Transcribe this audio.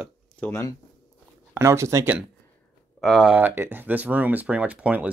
Till then, I know what you're thinking. This room is pretty much pointless.